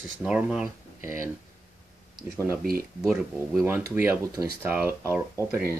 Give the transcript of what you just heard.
It's normal and it's gonna be bootable. We want to be able to install our operating